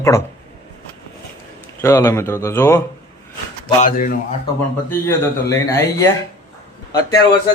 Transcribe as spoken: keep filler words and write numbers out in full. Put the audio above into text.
પકડો. ચલો મિત્રો, તો જુઓ, બાજરીનો આટો પણ પતી ગયો હતો, તો લઈને આવી ગયા. અત્યારે વરસાદ.